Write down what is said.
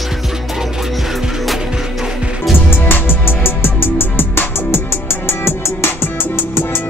(no speech)